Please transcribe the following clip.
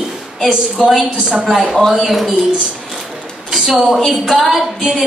is going to supply all your needs. So if God did it